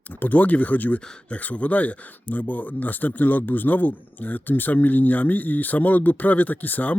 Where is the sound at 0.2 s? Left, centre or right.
Left.